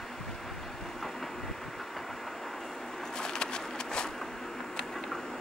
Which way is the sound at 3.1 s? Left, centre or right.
Centre.